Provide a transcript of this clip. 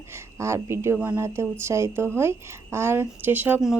আর video বানাতে উৎসাহিত হই। আর যেসব।